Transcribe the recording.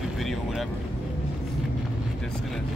Video, whatever. Just gonna.